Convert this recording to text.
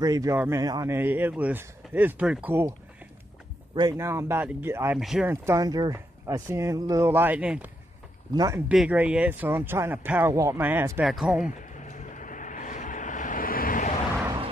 Graveyard, man. I mean, it's pretty cool. Right now I'm hearing thunder. I seen a little lightning. Nothing big right yet, so I'm trying to power walk my ass back home.